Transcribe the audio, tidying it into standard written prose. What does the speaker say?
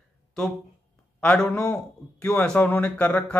तो I don't know क्यों ऐसा उन्होंने कर रखा।